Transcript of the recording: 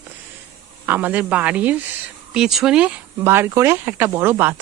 আমাদের বাড়ির পেছনে বার করে একটা বড় বাথরুম।